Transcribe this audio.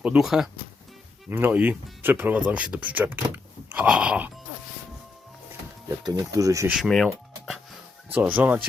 Poduchę. No i przeprowadzam się do przyczepki. Ha, ha, ha. Jak to niektórzy się śmieją. Co, żona cię